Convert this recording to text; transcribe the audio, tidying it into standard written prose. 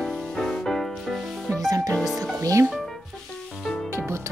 Quindi sempre questa qui che butto.